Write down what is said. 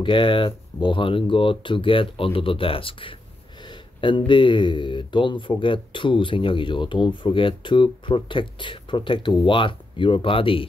Forget 뭐 하는 것, to get under the desk. And don't forget to 생략이죠. Don't forget to protect. Protect what? Your body.